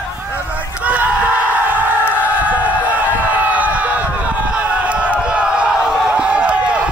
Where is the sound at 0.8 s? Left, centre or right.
Right.